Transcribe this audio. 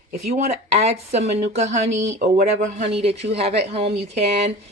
If you want to add some Manuka honey or whatever honey that you have at home, you can.